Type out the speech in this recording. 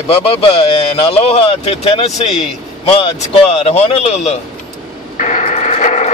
Bye-bye-bye, and aloha to Tennessee, Mod Squad, Honolulu.